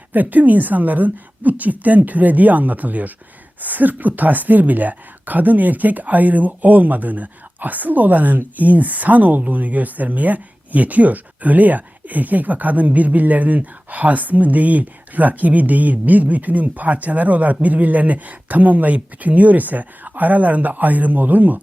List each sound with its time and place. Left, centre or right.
0.1 s speech: right